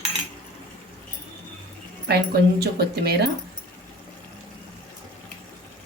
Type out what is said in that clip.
పైన కొంచెం కొత్తిమీర.